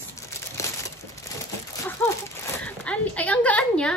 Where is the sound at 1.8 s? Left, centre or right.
Centre.